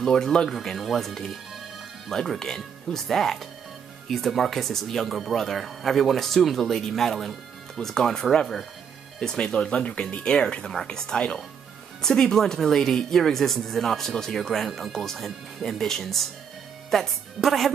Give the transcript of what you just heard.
Lord Ludrigan, wasn't he? Ludrigan? Who's that? He's the Marquess's younger brother. Everyone assumed the Lady Madeline was gone forever. This made Lord Lundrigan the heir to the Marquess title. To be blunt, milady, your existence is an obstacle to your granduncle's ambitions. But I have